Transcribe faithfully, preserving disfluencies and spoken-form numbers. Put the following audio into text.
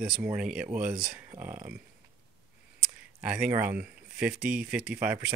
This morning it was, um, I think around fifty, fifty-five percent.